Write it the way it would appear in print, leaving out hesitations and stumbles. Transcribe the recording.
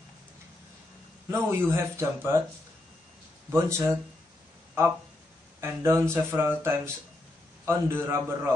Now you have jumped, bounced up and down several times on the rubber.